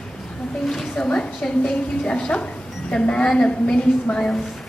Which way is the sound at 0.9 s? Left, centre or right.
Centre.